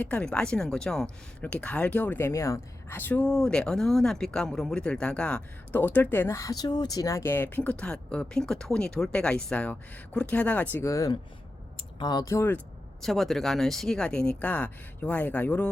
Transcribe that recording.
색감이 빠지는 거죠. 이렇게 가을 겨울이 되면 아주 네, 은은한 빛감으로 물이 들다가 또 어떨 때는 아주 진하게 핑크 톤이 돌 때가 있어요. 그렇게 하다가 지금 겨울 접어 들어가는 시기가 되니까 요 아이가 요런.